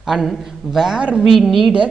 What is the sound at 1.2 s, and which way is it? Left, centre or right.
Speech, centre.